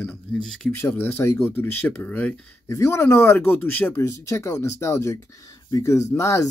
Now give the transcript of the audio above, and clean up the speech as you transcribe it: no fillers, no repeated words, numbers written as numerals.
You just keep shuffling. That's how you go through the shipper, right? If you want to know how to go through shippers, check out Nostalgic, because Nas